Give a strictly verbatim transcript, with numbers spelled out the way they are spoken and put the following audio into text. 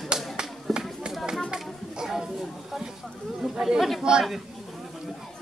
Forty-four.